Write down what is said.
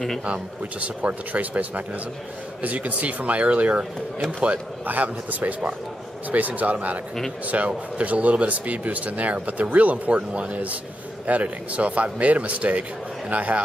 We just support the trace-based mechanism. As you can see from my earlier input, I haven't hit the space bar. Spacing's automatic. So there's a little bit of speed boost in there, but the real important one is editing. So if I've made a mistake and I have